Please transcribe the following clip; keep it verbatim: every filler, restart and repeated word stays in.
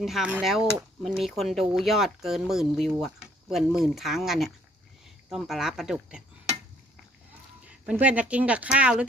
ทำแล้วมันมีคนดูยอดเกินหมื่นวิวอะเกินหมื่นครั้งกันเนี่ย ต้มปลาร้าปลาดุกเนี่ย เพื่อนๆจะกินกับข้าวหรือ